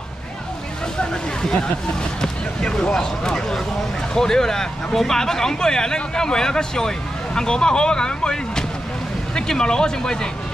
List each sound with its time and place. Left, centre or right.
1.4 s speech: centre